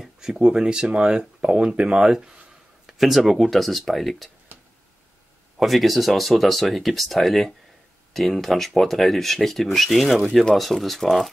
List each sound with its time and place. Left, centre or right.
0.0 s speech: centre
4.5 s a sound: right
5.6 s speech: centre